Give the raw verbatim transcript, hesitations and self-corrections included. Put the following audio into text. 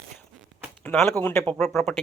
ನಾಲ್ಕು ಗುಂಟೆ ಪ್ರಾಪರ್ಟಿ.